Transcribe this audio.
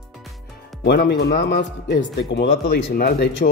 Bueno, amigos, nada más como dato adicional, de hecho